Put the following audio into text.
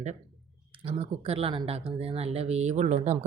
നമ്മൾ കുക്കറിലാണ് ഉണ്ടാക്കുന്നത്. നല്ല വേവുള്ളതുകൊണ്ട് നമുക്ക്.